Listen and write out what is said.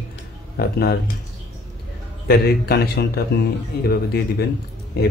আপনার ব্যাটারির কানেকশনটা আপনি এভাবে দিয়ে দিবেন।